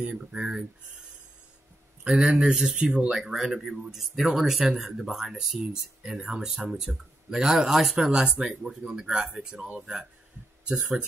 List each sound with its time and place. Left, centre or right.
0.0 s speech: centre
2.0 s speech: centre
10.8 s speech: right